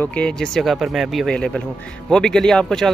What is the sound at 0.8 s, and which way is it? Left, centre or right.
Speech, centre.